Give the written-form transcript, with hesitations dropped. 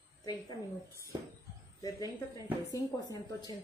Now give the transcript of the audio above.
30 minutos, de 30 a 35 a 180.